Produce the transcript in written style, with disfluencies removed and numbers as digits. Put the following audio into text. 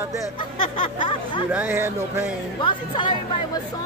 That. Shoot, I ain't had no pain. Why don't you tell everybody what song?